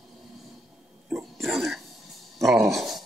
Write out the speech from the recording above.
Oh, get on there. Oh.